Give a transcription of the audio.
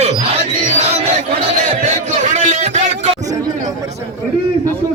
ಕೊಡಲೇಬೇಕು.